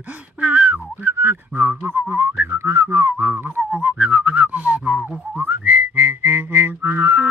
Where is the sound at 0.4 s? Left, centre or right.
Right.